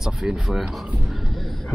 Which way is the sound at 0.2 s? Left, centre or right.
Centre.